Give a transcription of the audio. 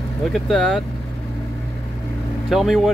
Look at that. Tell me what